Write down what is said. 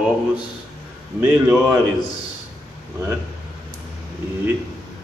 Ovos melhores, né? E